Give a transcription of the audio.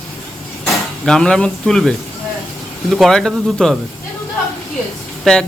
গামলার মধ্যে তুলবে, কিন্তু কড়াইটা তো ধুতে হবে। তা এক।